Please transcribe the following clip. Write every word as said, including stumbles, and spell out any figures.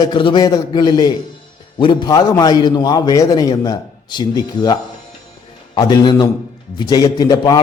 കൃതുവേദങ്ങളിലെ ഒരു ഭാഗമായിരുന്നു ആ വേദനയെന്ന് ചിന്തിക്കുക. അതിൽ നിന്നും വിജയത്തിന്റെ പാ.